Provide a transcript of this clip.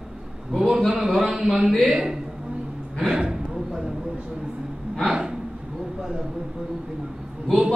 Govardhana Dharang Mande, huh? Gopala Gopala. Huh? Gopala Goparupina.